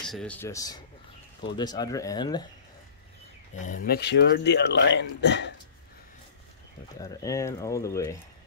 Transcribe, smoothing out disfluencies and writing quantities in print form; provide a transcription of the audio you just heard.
Is just pull this other end and make sure they are lined. Put the other end all the way.